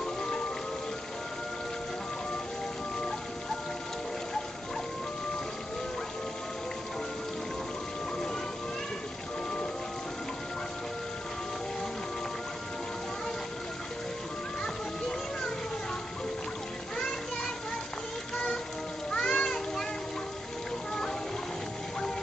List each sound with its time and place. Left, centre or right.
0.0 s music: centre
14.6 s music: centre
18.3 s music: centre
19.0 s children playing: centre